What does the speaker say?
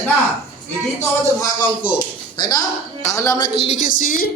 না? এটাই তো আমাদের ভাগ অঙ্ক, তাই না? তাহলে আমরা কি লিখেছি?